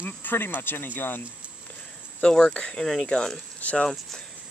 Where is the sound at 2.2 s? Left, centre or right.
Centre.